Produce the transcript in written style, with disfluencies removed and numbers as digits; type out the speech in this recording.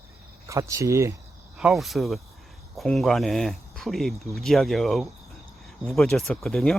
같이 하우스 공간에 풀이 무지하게 우거졌었거든요.